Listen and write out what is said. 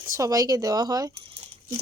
সবাইকে দেওয়া হয়।